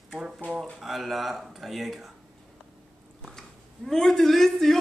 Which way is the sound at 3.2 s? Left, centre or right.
Centre.